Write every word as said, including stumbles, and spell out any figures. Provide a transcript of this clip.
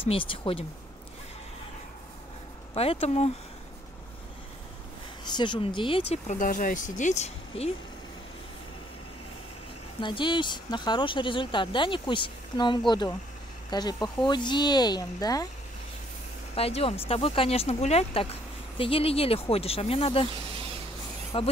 Вместе ходим. Поэтому сижу на диете, продолжаю сидеть и надеюсь на хороший результат. Да, Никусь, к Новому году? Скажи, похудеем, да? Пойдем. С тобой, конечно, гулять так. Ты еле-еле ходишь, а мне надо.